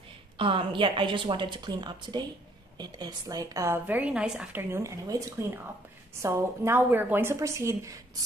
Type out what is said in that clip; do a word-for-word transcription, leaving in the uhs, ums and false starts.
Um, yet I just wanted to clean up today. It is like a very nice afternoon anyway to clean up. So now we're going to proceed.